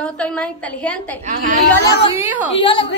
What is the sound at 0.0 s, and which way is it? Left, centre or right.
Speech, centre.